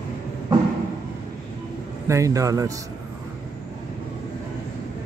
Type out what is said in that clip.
$9.